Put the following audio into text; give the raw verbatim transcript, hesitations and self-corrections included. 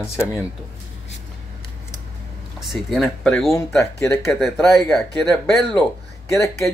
Financiamiento. Si tienes preguntas, quieres que te traiga, quieres verlo, quieres que